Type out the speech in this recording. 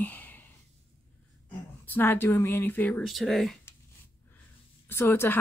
It's not doing me any favors today. So it's a